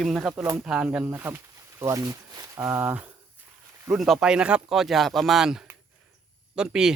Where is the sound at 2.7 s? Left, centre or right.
Right.